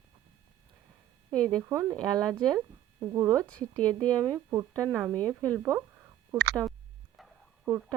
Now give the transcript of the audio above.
এই দেখুন, এলাচের গুঁড়ো ছিটিয়ে দিয়ে আমি পুরটা নামিয়ে ফেলবো। পুরটা।